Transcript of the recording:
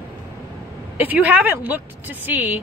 If you haven't looked to see